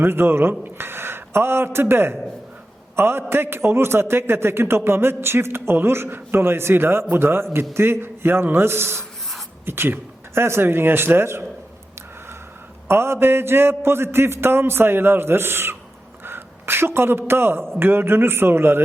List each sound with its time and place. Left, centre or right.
0.0 s a man's voice: right
12.9 s a man's voice: right